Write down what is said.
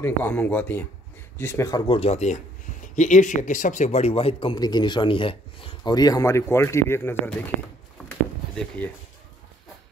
को हम मंगवाते हैं जिसमें खरगोश जाते हैं। ये एशिया की सबसे बड़ी वाहिद कंपनी की निशानी है। और ये हमारी क्वालिटी भी एक नज़र देखें, देखिए।